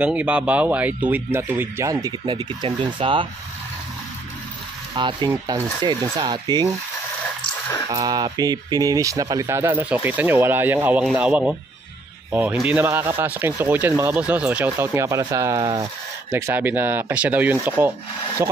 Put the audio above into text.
Ang ibabaw ay tuwid na tuwid yan, dikit na dikit yan dun sa ating tanse, dun sa ating pininish na palitada, no? So kita nyo, wala yung awang na awang, oh. Oh, hindi na makakapasok yung tuko dyan, mga boss, no? So shoutout nga pala sa nagsabi na kasya daw yung tuko. So